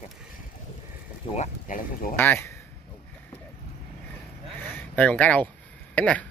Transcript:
Chuồng á, chạy lên con chuồng á. Đây. Đây còn cá đâu? Nè.